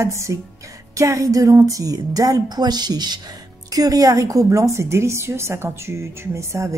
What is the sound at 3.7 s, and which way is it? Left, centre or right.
A woman's voice, right.